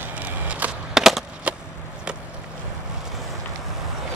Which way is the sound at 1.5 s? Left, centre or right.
Right.